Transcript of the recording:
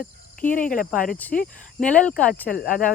கீரைகளை பறித்து நிழல் காய்ச்சல், அதாவது.